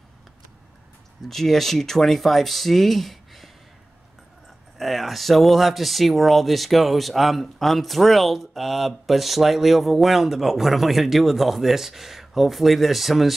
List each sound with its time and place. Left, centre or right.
1.2 s speech: centre
4.7 s speech: centre